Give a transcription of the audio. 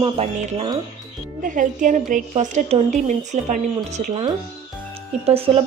பண்ணிடலாம். இந்த ஹெல்த்தியான பிரேக்ஃபாஸ்ட்டை 20 மினிட்ஸில் பண்ணி முடிச்சிடலாம். இப்போ சுலப.